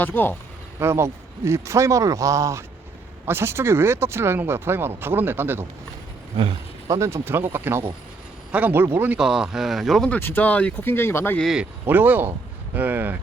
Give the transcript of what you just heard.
가지고 막 이 프라이머를 와, 아, 샤시 쪽에 왜 떡칠을 해놓은 거야? 프라이머로 다 그렇네. 딴 데도. 예, 딴 데는 좀 덜한 것 같긴 하고. 하여간 뭘 모르니까. 예, 여러분들 진짜 이 코킹쟁이 만나기 어려워요. 예.